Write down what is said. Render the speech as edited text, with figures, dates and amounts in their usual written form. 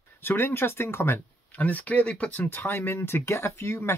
So an interesting comment, and it's clear they put some time in to get a few